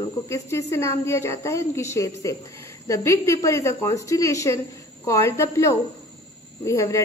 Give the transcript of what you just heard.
उनको किस चीज से नाम दिया जाता है? उनकी शेप से। The Big Dipper is a constellation called the Plough. We have read.